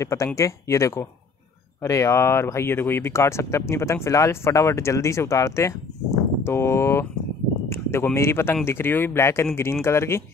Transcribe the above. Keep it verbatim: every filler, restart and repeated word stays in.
पतंग के। ये देखो, अरे यार भाई ये देखो, ये भी काट सकता है अपनी पतंग। फ़िलहाल फटाफट जल्दी से उतारते हैं। तो देखो मेरी पतंग दिख रही होगी black and green colour की।